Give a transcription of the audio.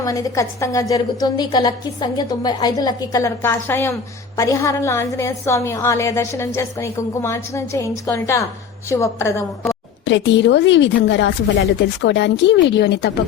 అనేది ఖచ్చితంగా జరుగుతుంది. ఇక లక్కీ సంఖ్య 95, లక్కీ కలర్ కాషాయం. పరిహారంలో ఆంజనేయ స్వామి ఆలయ దర్శనం చేసుకుని కుంకుమార్చన చేయించుకొనుట శుభప్రదము. ప్రతిరోజు ఈ విధంగా రాశి ఫలాలు తెలుసుకోవడానికి వీడియోని తప్పకుండా.